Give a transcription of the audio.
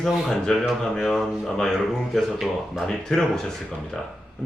관절염 하면 아마 여러분께서도 많이 들어보셨을 겁니다.